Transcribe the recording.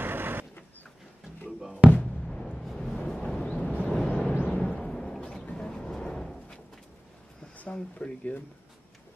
Blue ball. Okay. That sounded pretty good.